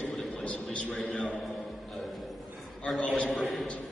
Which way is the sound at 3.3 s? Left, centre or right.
Centre.